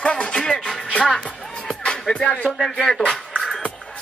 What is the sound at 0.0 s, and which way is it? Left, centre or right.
Music, left.